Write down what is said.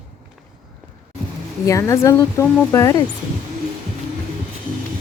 Я на Золотому березі.